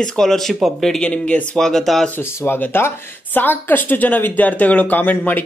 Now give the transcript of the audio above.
Scholarship ಅಪ್ಡೇಟ್ಗೆ ನಿಮಗೆ ಸ್ವಾಗತ ಸುಸ್ವಾಗತ. ಸಾಕಷ್ಟು ಜನ ವಿದ್ಯಾರ್ಥಿಗಳು ಕಾಮೆಂಟ್ ಮಾಡಿ.